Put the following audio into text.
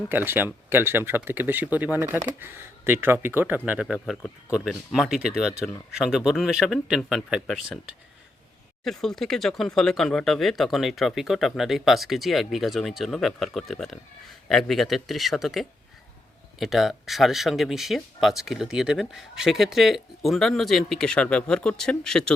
Calcium সব থেকে বেশি পরিমাণে থাকে, তো এই ট্রপিকোট আপনারা ব্যবহার করবেন মাটিতে দেওয়ার জন্য। সঙ্গে বোরন মেশাবেন 10.5%। ফুল থেকে যখন ফলে কনভার্ট হবে তখন এই ট্রপিকোট আপনারা এই 5 কেজি 1 বিঘা জমির জন্য ব্যবহার করতে পারেন। 1 বিঘা 33 শতকে এটা সারের সঙ্গে মিশিয়ে 5 কিলো দিয়ে দেবেন। সেক্ষেত্রে অন্যান্য যে এনপিকে সার ব্যবহার করছেন সে